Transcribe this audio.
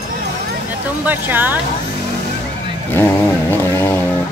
Natumba siya.